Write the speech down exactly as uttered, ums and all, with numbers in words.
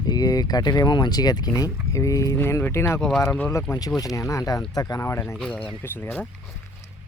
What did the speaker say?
ఈ కట్టెలేమో మంచిగా అతికినాయి. ఇవి నేను పెట్టి నాకు వారం రోజులకు మంచిగా వచ్చినాయి అన్న. అంటే అంతా కనబడడానికి అనిపిస్తుంది కదా.